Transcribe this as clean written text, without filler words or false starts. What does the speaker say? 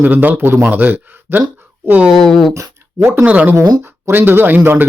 இருந்தால் போதுமானது. தென் ஓட்டுநர் அனுபவம் குறைந்தது 5 ஆண்டுகள்.